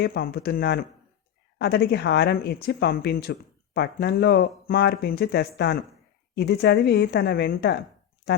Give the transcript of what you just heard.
పంపుతున్నాను. అతడికి హారం ఇచ్చి పంపించు. పట్నంలో మార్పించి తెస్తాను. ఇది చదివి తన వెంట.